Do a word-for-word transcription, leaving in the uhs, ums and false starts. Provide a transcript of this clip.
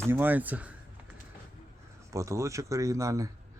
Знімається. Потолочок оригінальний.